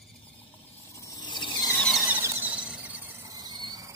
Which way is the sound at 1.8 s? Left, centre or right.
Centre.